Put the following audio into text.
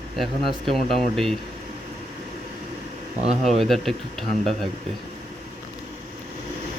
এখন আজকে মোটামুটি মনে হয় ওয়েদারটা একটু ঠান্ডা থাকবে।